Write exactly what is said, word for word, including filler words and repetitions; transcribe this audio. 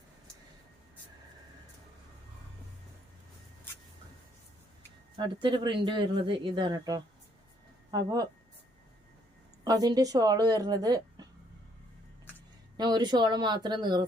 അടുത്തൊരു പ്രിന്റ് വരുന്നത് ഇതാണ് കേട്ടോ. അപ്പോൾ അതിന്റെ ഷോള് വരുന്നത്, ഞാൻ ഒരു ഷോള് മാത്രമേ.